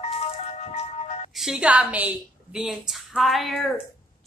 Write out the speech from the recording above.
She got me the entire